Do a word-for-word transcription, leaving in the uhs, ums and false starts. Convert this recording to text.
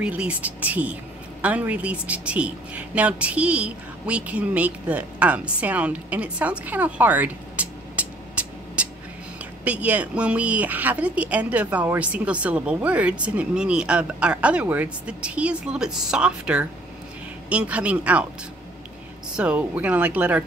Released T. Unreleased T. Now T, we can make the um, sound, and it sounds kind of hard, t, t, t, t. But yet when we have it at the end of our single syllable words and many of our other words, the T is a little bit softer in coming out. So we're gonna like let our